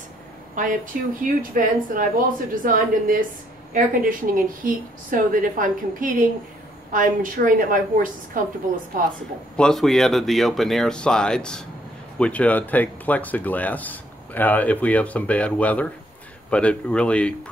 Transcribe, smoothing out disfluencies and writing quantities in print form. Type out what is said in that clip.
I have two huge vents, and I've also designed in this air conditioning and heat so that if I'm competing, I'm ensuring that my horse is comfortable as possible. Plus we added the open air sides, which take plexiglass if we have some bad weather, but it really